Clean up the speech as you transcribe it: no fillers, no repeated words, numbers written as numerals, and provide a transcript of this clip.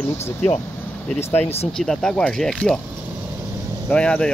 Hilux aqui, ó. Ele está indo sentido Itaguajé aqui, ó. Dá uma olhada aí,